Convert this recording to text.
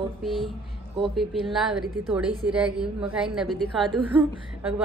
Coffee पीन लाग रही थी, थोड़ी सी रह गई, मैं कहा इन्हें भी दिखा दूँ।